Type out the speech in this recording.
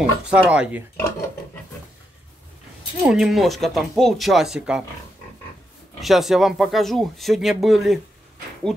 В сарае. Ну, немножко там, полчасика. Сейчас я вам покажу. Сегодня были у